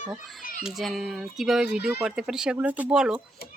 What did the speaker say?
যে কীভাবে ভিডিও করতে পারি সেগুলো একটু বলো।